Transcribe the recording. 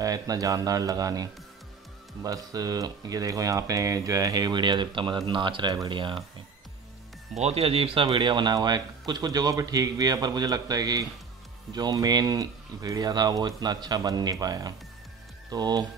इतना जानदार लगा नहीं। बस ये देखो यहाँ पे जो है हे भेड़िया देवता मदद नाच रहा है भेड़िया यहाँ पे। बहुत ही अजीब सा भेड़िया बना हुआ है। कुछ कुछ जगहों पे ठीक भी है, पर मुझे लगता है कि जो मेन भेड़िया था वो इतना अच्छा बन नहीं पाया। तो।